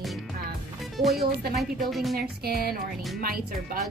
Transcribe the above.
Oils that might be building in their skin or any mites or bugs.